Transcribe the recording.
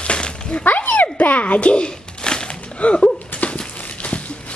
I need a bag. Ooh.